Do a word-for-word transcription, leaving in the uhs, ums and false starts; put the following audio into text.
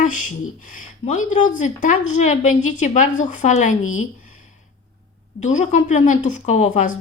Moi drodzy, także będziecie bardzo chwaleni. Dużo komplementów koło Was.